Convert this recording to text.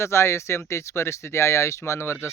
आहे, सेम तेच परिस्थिती आहे आयुष्यमानवर. जसं.